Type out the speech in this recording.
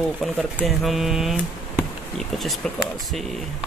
Open करते हैं हम, ये कुछ इस प्रकार से।